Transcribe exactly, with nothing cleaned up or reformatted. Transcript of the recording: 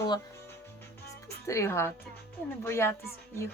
Спостерігати і не боятись їх.